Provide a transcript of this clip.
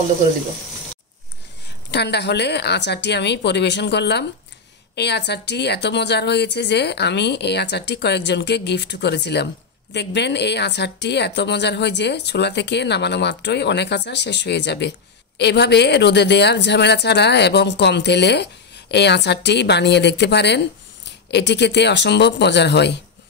বন্ধ করে দিব। ঠান্ডা হলে আচারটি আমি পরিবেশন করলাম। এই আচারটি এত মজার হয়েছে যে আমি এই আচারটি কয়েকজনকে গিফট করেছিলাম। দেখবেন এই আচারটি এত মজার হয় যে চুলা থেকে নামানো মাত্রই অনেক আচার শেষ হয়ে যাবে। এভাবে রোদে দেওয়ার ঝামেলা ছাড়া এবং কম তেলে এই আচারটি বানিয়ে দেখতে পারেন। এটি খেতে অসম্ভব মজার হয়।